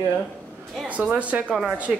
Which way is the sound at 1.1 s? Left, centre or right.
Right.